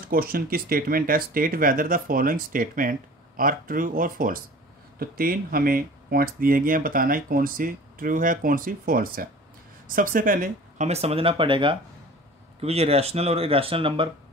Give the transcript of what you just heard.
Question की statement है, state whether the following statement are true or false। तो तीन हमें पॉइंट्स दिए गए हैं, बताना है कौन सी ट्रू है, कौन सी फॉल्स है। सबसे पहले हमें समझना पड़ेगा क्योंकि ये रैशनल और इरेशनल नंबर।